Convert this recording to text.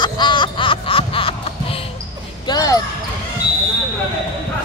Good.